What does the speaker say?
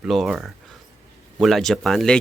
Floor mula Japan.